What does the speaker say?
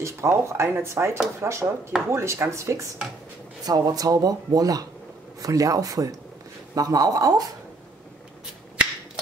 Ich brauche eine zweite Flasche, die hole ich ganz fix. Zauber, Zauber, voila. Von leer auf voll. Machen wir auch auf.